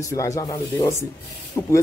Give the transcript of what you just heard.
Sur l'argent dans le dehors aussi. Vous pouvez.